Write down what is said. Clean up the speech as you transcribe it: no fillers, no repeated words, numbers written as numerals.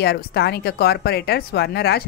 స్థానిక కార్పొరేటర్ స్వర్ణరాజ్.